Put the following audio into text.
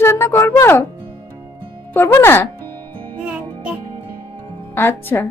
রান্না করব? করবো না? আচ্ছা।